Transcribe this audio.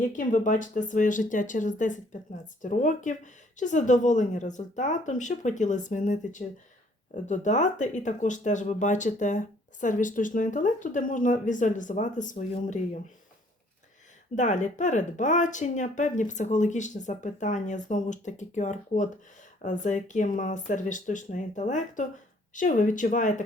Яким ви бачите своє життя через 10-15 років, чи задоволені результатом, що б хотіли змінити чи додати. І також теж ви бачите сервіс штучного інтелекту, де можна візуалізувати свою мрію. Далі передбачення, певні психологічні запитання, знову ж таки QR-код, за яким сервіс штучного інтелекту, що ви відчуваєте,